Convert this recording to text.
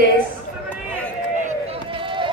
です。